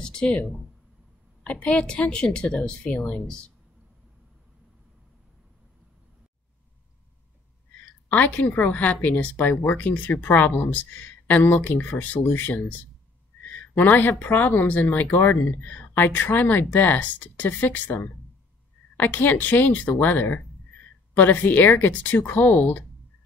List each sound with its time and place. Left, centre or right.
0.0 s a woman's voice: centre
2.9 s speech: centre
3.2 s a woman's voice: centre
8.1 s speech: left
18.9 s speech: left